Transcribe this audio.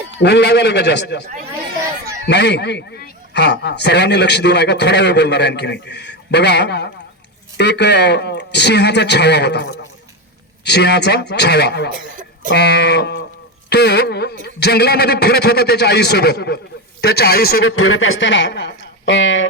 ऊन लागायला का जास्त? नाही. हा, सर्वांनी लक्ष देऊन ऐका, थोडा वेळ बोलणार आहे आणखी मी. बघा, एक सिंहाचा छावा होता. सिंहाचा छावा, तो जंगलामध्ये फिरत होता त्याच्या आईसोबत. त्याच्या आईसोबत फिरत असताना.